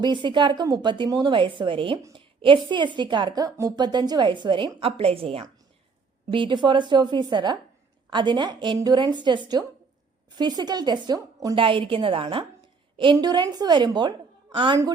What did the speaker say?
OBCക്കാർക്ക് 33 വയസ്സ് വരെയും SC STക്കാർക്ക് 35 വയസ്സ് വരെയും അപ്ലൈ ചെയ്യാം. Beat forest officer, അതിന് എൻഡുറൻസ് ടെസ്റ്റും ഫിസിക്കൽ ടെസ്റ്റും ഉണ്ടായിരിക്കുന്നതാണ്. എൻഡുറൻസ് വരുമ്പോൾ ആൺകുട്ടി.